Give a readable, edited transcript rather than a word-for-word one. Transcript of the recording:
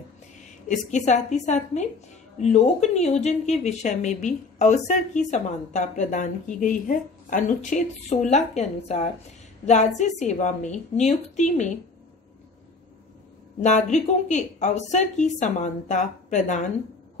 इसके साथ ही साथ में लोक नियोजन के विषय में भी अवसर की समानता प्रदान की गई है। अनुच्छेद 16 के अनुसार राज्य सेवा में नियुक्ति में नागरिकों के अवसर की समानता प्रदान।